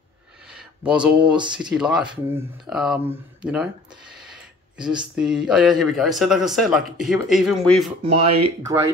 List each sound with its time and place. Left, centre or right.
0.5 s a sound: centre
1.1 s speech: centre
1.6 s speech: centre
8.0 s speech: centre